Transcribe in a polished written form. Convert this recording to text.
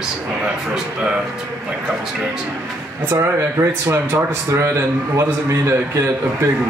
On that first couple strokes. That's all right, man. Great swim. Talk us through it, and what does it mean to get a big